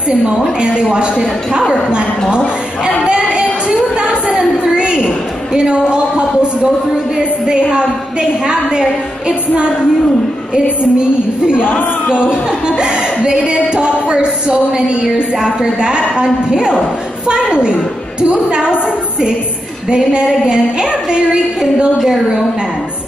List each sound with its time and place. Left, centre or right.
1.7 s music: right
3.1 s music: right
4.4 s a sound: centre
7.2 s a woman's voice: centre
10.5 s music: right
11.5 s speech: left
12.3 s a woman's voice: centre
13.7 s music: right
15.3 s a woman's voice: centre
17.3 s music: right
20.4 s music: centre
21.9 s a woman's voice: centre